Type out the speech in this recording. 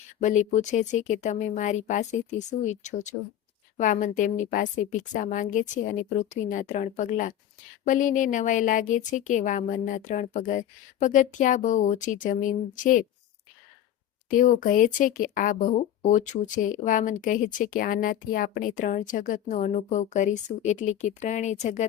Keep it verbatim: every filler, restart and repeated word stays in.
બલિ પૂછે છે કે તમે મારી પાસેથી શું ઈચ્છો છો? વામન તેમની પાસે ભિક્ષા માંગે છે અને પૃથ્વીના ત્રણ પગલાં. બલિને નવાઈ લાગે છે કે વામનના ત્રણ પગ પગથિયા બહુ ઓછી જમીન છે. તેઓ કહે છે કે આ બહુ ઓછું છે. વામન કહે છે કે આનાથી આપણે ત્રણ જગતનો અનુભવ કરીશું, એટલે કે ત્રણેય જગત.